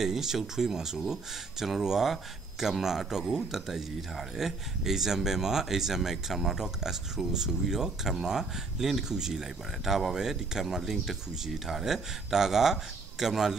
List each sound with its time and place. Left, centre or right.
0.0 s speech: centre